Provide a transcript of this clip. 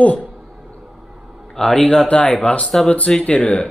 お、ありがたい。バスタブついてる。